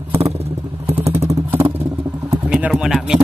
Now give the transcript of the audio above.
Minor muna.